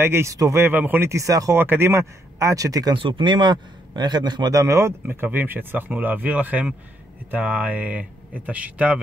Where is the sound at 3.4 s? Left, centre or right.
Right.